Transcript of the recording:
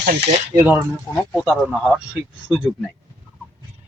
এ ধরনের কোনো প্রতারণা হওয়ার সুযোগ নেই।